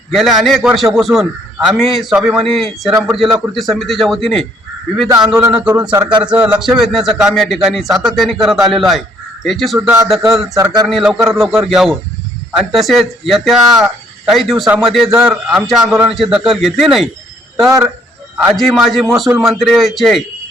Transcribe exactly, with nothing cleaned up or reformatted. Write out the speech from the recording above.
गेल्या अनेक वर्षापासून आम्ही स्वाभिमानी श्रीरामपूर जिल्हा कृती समितीच्या वतीने विविध आंदोलनं करून सरकारचं लक्ष वेधण्याचं काम या ठिकाणी सातत्याने करत आलेलो आहे. याची सुद्धा दखल सरकारने लवकरात लवकर घ्यावं आणि तसेच येत्या काही दिवसामध्ये जर आमच्या आंदोलनाची दखल घेतली नाही तर आजी माजी महसूल मंत्रीचे.